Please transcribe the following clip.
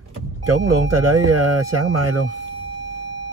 Trốn luôn tới đấy sáng mai luôn.